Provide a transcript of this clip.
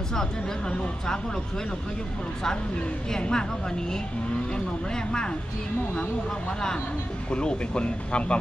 เช้าจะเดินมาลูกสาวก็ลูกเคยลูกเคยอยู่ลูกสาวอยู่นี่แกล้งมากเขาก็หนีแม่นหมแรงมาก4 โมง 5 โมงเขามาล่าง คุณลูกเป็นคนทำความ